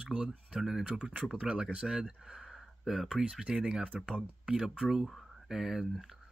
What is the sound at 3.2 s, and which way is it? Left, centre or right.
Speech, centre.